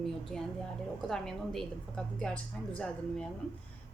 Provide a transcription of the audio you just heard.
Yani diğerleri o kadar memnun değildim. Fakat bu gerçekten güzeldi Nivea'nın.